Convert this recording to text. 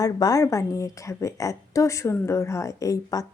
বারবার বানিয়ে খাবে, এত সুন্দর হয় এই।